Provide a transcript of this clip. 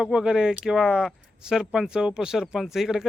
वगैरे किंवा सरपंच, उपसरपंच इकडे.